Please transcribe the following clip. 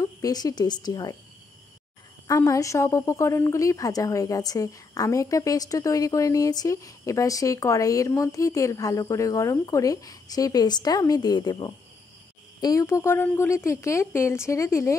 বেশি টেস্টি হয়। আমার সব উপকরণগুলি ভাজা হয়ে গেছে। আমি একটা পেস্টও তৈরি করে নিয়েছি। এবার সেই কড়াইয়ের মধ্যেই তেল ভালো করে গরম করে সেই পেস্টটা আমি দিয়ে দেব। এই উপকরণগুলি থেকে তেল ছেড়ে দিলে।